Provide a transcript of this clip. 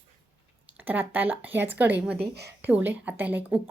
तर आता ह्याच कढईमध्ये ठेवले. आता ह्याला एक.